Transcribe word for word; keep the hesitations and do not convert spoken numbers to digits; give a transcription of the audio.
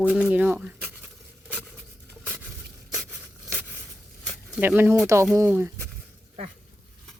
มันอยู่นอก แบบมันหูต่อหูอะ ไป.